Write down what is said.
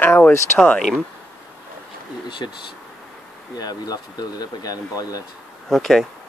Hour's time? It should, yeah, we'll have to build it up again and boil it. Okay.